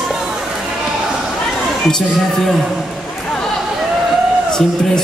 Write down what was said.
Muchas gracias. Siempre.